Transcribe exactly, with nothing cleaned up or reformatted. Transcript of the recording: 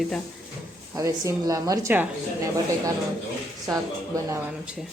દીધા. હવે શિમલા મરચાં અને બટેકાનું શાક બનાવવાનું છે.